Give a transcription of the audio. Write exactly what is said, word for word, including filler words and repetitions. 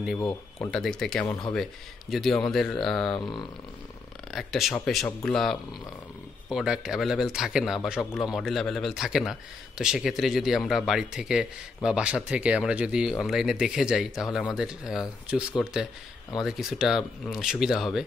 নিব, কোনটা দেখতে কেমন হবে। যদিও আমাদের একটা শপে সবগুলা প্রোডাক্ট অ্যাভেলেবেল থাকে না বা সবগুলো মডেল অ্যাভেলেবেল থাকে না, তো সেক্ষেত্রে যদি আমরা বাড়ি থেকে বা বাসার থেকে আমরা যদি অনলাইনে দেখে যাই তাহলে আমাদের চুজ করতে আমাদের কিছুটা সুবিধা হবে।